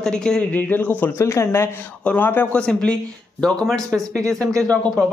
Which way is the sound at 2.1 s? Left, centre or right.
Left.